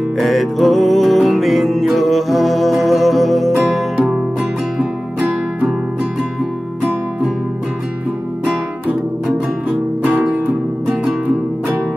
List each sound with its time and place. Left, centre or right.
0.2 s music: centre
9.7 s music: right